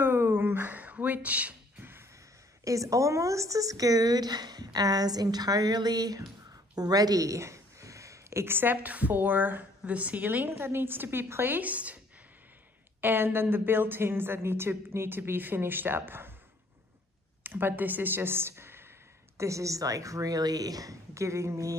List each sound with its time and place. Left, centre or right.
0.0 s a sound: right
2.6 s a woman's voice: right
13.0 s a woman's voice: right
17.4 s speech: right
19.3 s speech: right